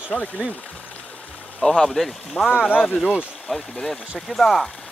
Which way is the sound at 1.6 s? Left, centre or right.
Centre.